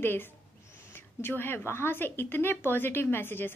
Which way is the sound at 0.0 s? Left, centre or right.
Left.